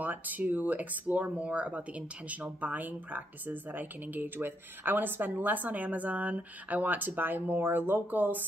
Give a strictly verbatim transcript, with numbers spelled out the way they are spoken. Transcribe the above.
Want to explore more about the intentional buying practices that I can engage with. I want to spend less on Amazon. I want to buy more local,